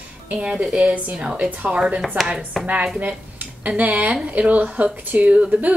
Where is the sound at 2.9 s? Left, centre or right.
Right.